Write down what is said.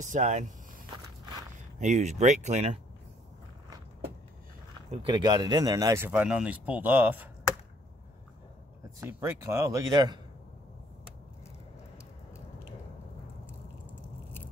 Side, I use brake cleaner. We could have got it in there nicer if I'd known these pulled off. Let's see, brake cleaner. Oh, looky there.